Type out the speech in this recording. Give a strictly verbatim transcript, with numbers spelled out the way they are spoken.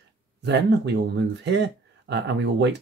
Then we will move here, uh, and we will wait.